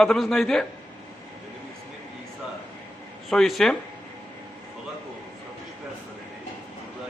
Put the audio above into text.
Adımız neydi? Benim ismim İsa. Soy isim? Solakoğlu, satış personeli. Burada.